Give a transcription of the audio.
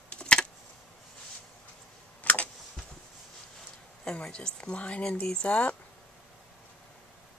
And we're just lining these up.